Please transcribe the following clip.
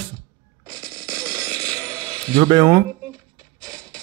Derrubei um.